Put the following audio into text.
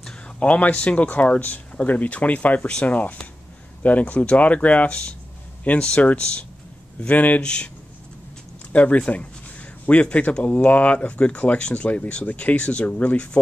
All my single cards are going to be 25% off. That includes autographs, inserts, vintage, everything. We have picked up a lot of good collections lately, so the cases are really full.